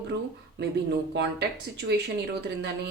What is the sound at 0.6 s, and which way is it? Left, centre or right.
Speech, right.